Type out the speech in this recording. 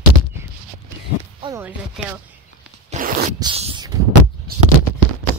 On odleteo.